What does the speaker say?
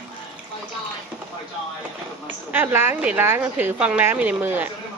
อ้าวล้างดิล้างถือฟองน้ำอยู่ในมืออะ